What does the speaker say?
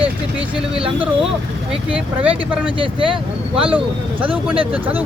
ST, బీసీలు వీళ్ళందరూ మీకు ప్రైవేటీకరణ చేస్తే వాళ్ళు చదువుకునే చదువు.